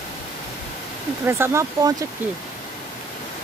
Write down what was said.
Atravessar uma ponte aqui.